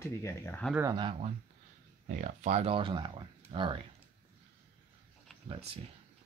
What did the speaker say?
Did you get? You got 100 on that one. And you got $5 on that one. All right. Let's see.